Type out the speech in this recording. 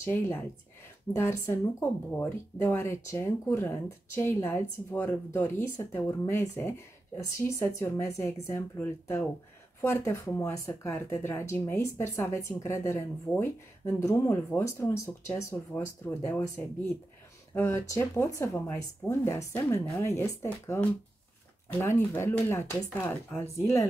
Ceilalți. Dar să nu cobori, deoarece în curând ceilalți vor dori să te urmeze și să-ți urmeze exemplul tău. Foarte frumoasă carte, dragii mei, sper să aveți încredere în voi, în drumul vostru, în succesul vostru deosebit. Ce pot să vă mai spun de asemenea este că la nivelul acesta al zilelor,